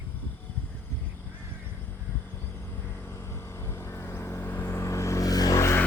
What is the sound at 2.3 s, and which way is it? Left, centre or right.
Vehicle, left.